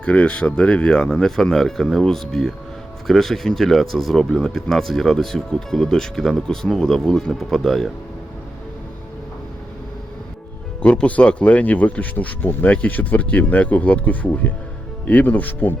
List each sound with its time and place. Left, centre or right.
0.0 s speech: centre
10.8 s speech: centre